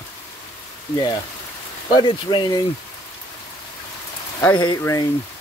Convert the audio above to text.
Yeah, but it's raining. I hate rain.